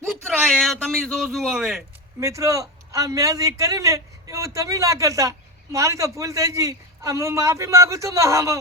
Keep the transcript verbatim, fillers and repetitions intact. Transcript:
પુત્ર એ તમે જોજો હવે. મિત્રો, આ મેં જે કર્યું ને એવું તમે ના કરતા. મારી તો ભૂલ થઈ ગઈ. આ હું માફી માંગુ છું મહામાં.